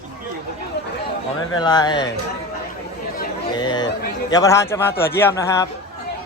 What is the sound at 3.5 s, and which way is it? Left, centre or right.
Speech, centre.